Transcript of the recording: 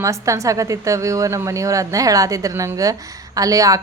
ಮಸ್ತ್ ಅನ್ಸಾಕತ್ತಿತ್ತು ವ್ಯೂ. ನಮ್ಮ ಮನೆಯವ್ರು ಅದನ್ನ ಹೇಳಾತಿದ್ರು ನಂಗೆ ಅಲ್ಲಿ.